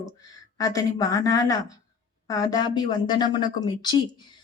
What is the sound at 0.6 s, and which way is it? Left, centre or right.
A woman's voice, centre.